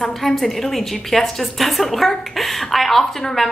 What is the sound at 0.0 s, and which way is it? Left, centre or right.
A woman's voice, centre.